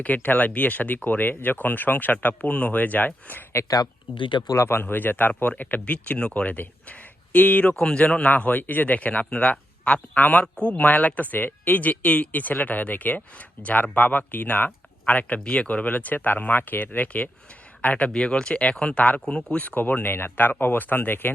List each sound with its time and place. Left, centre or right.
0.0 s speech: left
4.5 s speech: left
7.8 s speech: centre; by 21.3 s left